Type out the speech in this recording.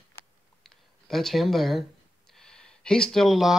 That's him there. He's still alive.